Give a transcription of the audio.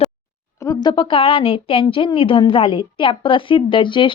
वृद्धापकाळाने त्यांचे निधन झाले. त्या प्रसिद्ध ज्येष्ठ.